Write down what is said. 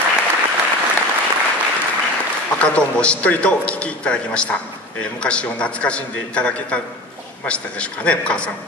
赤とんぼしっとりとお聴きいただきました。昔を懐かしんでいただけたましたでしょうかね、お母さん。